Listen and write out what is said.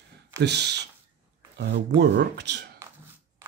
This worked.